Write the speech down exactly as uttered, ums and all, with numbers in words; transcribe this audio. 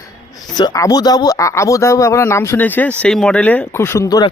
তো Abu Dhabi Abu Dhabi আপনার নাম শুনেছে, সেই মডেলে খুব সুন্দর।